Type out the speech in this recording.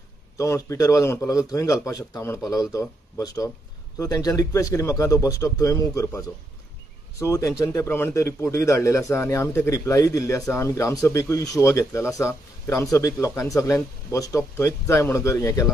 तो पिटर वाज म्हणपाक लागलो थंय घालपाक शकता म्हणपाक लागलो तो bus stop. So तेंच्यानी रिक्वेस्ट केली म्हाका तो बस स्टॉप थंय मूव करपाचो. सो तेंच्यानी ते प्रमाणे ते रिपोर्टूय धाडलेले आसा आनी आमी ताका रिप्लायूय दिल्ली आसा. आमी ग्रामसभेकूय इशू हो घेतलेलो आसा. ग्रामसभेक लोकांनी सगळ्यांक बस स्टॉप थंयच जाय म्हणून हें केलां.